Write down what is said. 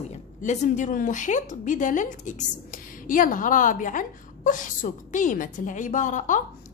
لازم نديروا المحيط بدلالة x. يلا رابعا، احسب قيمة العبارة A.